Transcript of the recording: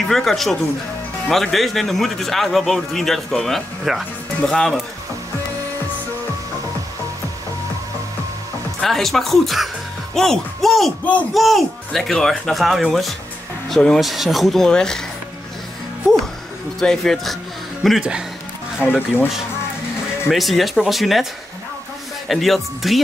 Workout shot doen. Maar als ik deze neem, dan moet ik dus eigenlijk wel boven de 33 komen, hè? Ja. Dan gaan we. Ah, hij smaakt goed. Wow, wow, wow, wow. Lekker hoor. Daar gaan we, jongens. Zo jongens, we zijn goed onderweg. Oeh, nog 42 minuten. Gaan we lukken, jongens. Meester Jesper was hier net. En die had